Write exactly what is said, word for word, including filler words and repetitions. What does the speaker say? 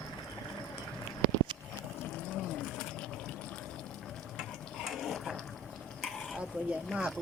อืม ค่ะ ปลาตัวใหญ่มาก